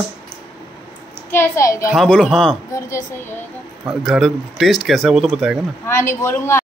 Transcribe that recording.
कैसा है क्या? हाँ बोलो। हाँ घर जैसा ही होएगा। हाँ, घर टेस्ट कैसा है वो तो बताएगा ना। हाँ नहीं बोलूंगा।